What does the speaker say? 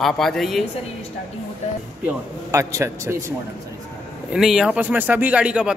आप आ जाइए। सर ये स्टार्टिंग होता है प्योर। अच्छा। Base model sir इसका। नहीं, यहाँ पर मैं सभी गाड़ी का।